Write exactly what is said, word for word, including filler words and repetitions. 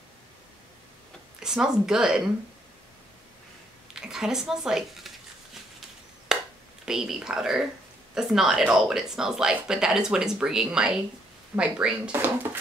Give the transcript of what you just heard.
It smells good. It kind of smells like baby powder. That's not at all what it smells like, but that is what it's bringing my, my brain to.